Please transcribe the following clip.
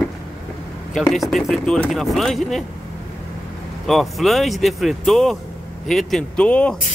Que ela tem esse defletor aqui na flange, né? Ó, flange, defletor, retentor.